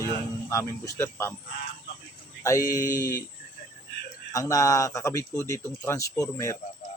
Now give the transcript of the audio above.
Yung aming booster pump ay ang nakakabit po ditong transformer.